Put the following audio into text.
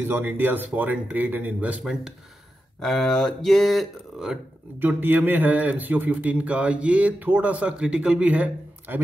On India's foreign trade and investment. ये जो TMA है MCO 15 का, ये थोड़ा सा क्रिटिकल भी है।